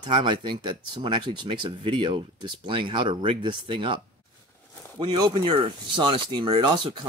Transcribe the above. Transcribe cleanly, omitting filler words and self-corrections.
Time, I think, that someone actually just makes a video displaying how to rig this thing up. When you open your SaunaSteamer, it also